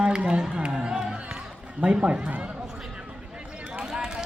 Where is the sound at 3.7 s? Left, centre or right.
Right.